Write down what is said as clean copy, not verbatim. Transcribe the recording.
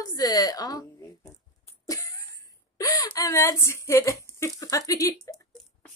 It. Oh. And that's it, everybody.